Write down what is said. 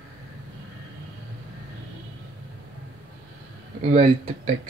Wealth tax.